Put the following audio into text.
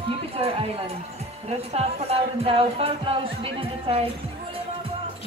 Jupiter Island. Resultaat voor Lauren Douw, foutloos binnen de tijd.